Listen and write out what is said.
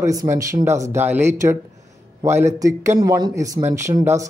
Is mentioned as dilated, while a thickened one is mentioned as